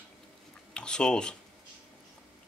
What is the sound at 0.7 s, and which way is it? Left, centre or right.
Speech, centre.